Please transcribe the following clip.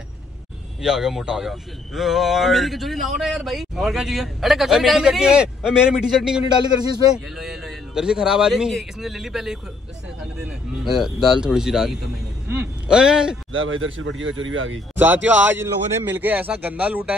ये आ गया मोटा आ गया। मेरी कचौरी लाओ ना यार भाई। और क्या चाहिए? अरे कचौरी मीठी चटनी है। मेरे मीठी चटनी क्यों नहीं डाली दर्शी इस पे? ये लो, ये लो, ये लो। दर्शी खराब आदमी। इसने ले ली पहले, इसने खाने देने। दाल थोड़ी सी डाल। तो मैंने। ओए, ला भाई दर्शी भट्ट की कचौरी भी आ गई। साथियों आज इन लोगों ने मिलके ऐसा गंदा लूटा।